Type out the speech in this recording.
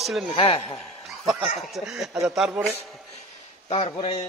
ছিলেন? হ্যাঁ হ্যাঁ। আচ্ছা, তারপরে? তারপরে।